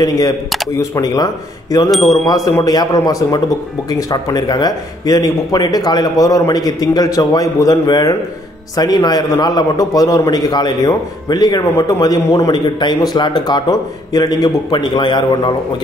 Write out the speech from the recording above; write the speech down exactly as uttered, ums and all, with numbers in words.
நீங்கள் யூஸ் பண்ணிக்கலாம். இது வந்து இந்த ஒரு மாதத்துக்கு மட்டும், ஏப்ரல் மாதத்துக்கு மட்டும் book booking start பண்ணியிருக்காங்க. இதை நீங்கள் புக் பண்ணிவிட்டு காலையில் பதினோரு மணிக்கு திங்கள், செவ்வாய், புதன், வியாழன், சனி, ஞாயிறு இந்த நாளில் மட்டும் பதினோரு மணிக்கு காலையிலையும், வெள்ளிக்கிழமை மட்டும் மதியம் மூணு மணிக்கு டைமும் ஸ்லாட்டும் காட்டும். இதில் நீங்கள் புக் பண்ணிக்கலாம் யார் வேணாலும். ஓகே.